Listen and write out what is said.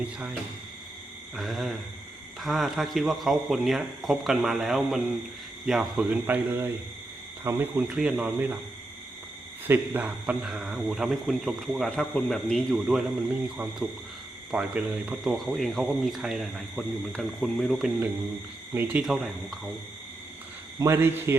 ไม่ใช่ ถ้าคิดว่าเขาคนนี้คบกันมาแล้วมันอย่าฝืนไปเลย ทำให้คุณเครียดนอนไม่หลับ10 ดาบปัญหาโอ้โหทำให้คุณจมทุกข์ถ้าคนแบบนี้อยู่ด้วยแล้วมันไม่มีความสุขปล่อยไปเลยเพราะตัวเขาเองเขาก็มีใครหลายๆคนอยู่เหมือนกันคุณไม่รู้เป็นหนึ่งในที่เท่าไหร่ของเขา ไม่ได้เชียร์